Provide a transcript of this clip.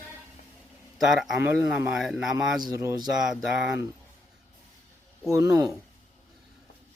তার আমল নামায় নামাজ, রোজা, দান কোনো।